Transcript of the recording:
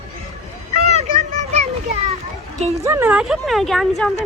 Arkamdan da gel. Geleceğim, merak etme, gelmeyeceğim.